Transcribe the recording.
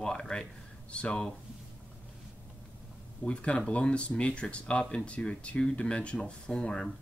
Y, right? So we've kind of blown this matrix up into a two-dimensional form.